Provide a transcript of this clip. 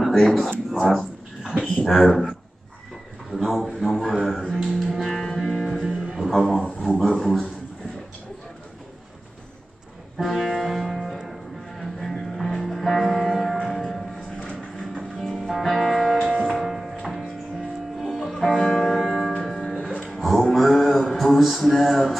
Dagens forresten. Så nu kommer humørbussen. Humørbussen er.